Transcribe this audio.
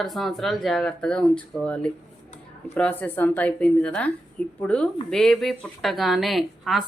6 సంవత్సరాలు జాగ్రత్తగా ఉంచుకోవాలి. ఈ ప్రాసెస్ అంతా అయిపోయింది కదా. ఇప్పుడు బేబీ పుట్టగానే.